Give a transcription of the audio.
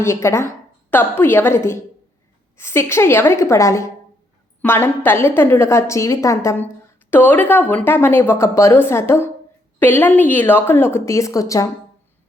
ఇక్కడ తప్పు ఎవరిది? శిక్ష ఎవరికి పడాలి? మనం తల్లిదండ్రులుగా జీవితాంతం తోడుగా ఉంటామనే ఒక భరోసాతో పిల్లల్ని ఈ లోకంలోకి తీసుకొచ్చాం.